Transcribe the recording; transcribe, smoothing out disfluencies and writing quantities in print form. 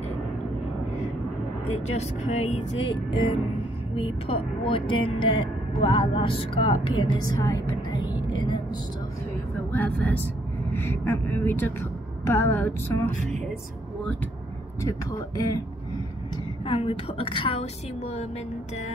It's just crazy. We put wood in it while our scorpion is hibernating and stuff through the weathers. And we just borrowed some of his wood to put in. And we put a calcium worm in there.